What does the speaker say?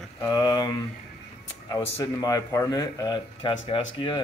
I was sitting in my apartment at Kaskaskia,